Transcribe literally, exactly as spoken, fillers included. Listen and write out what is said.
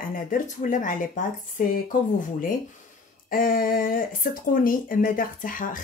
أنا درت، ولا مع les pâtes، c'est comme vous voulez. أه صدقوني المذاق تاعها.